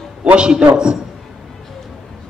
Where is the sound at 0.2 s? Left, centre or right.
Right.